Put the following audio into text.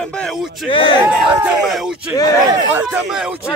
Atembee uchi, atembee uchi, atembee uchi.